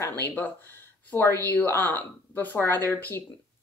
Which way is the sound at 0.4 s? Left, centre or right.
Left.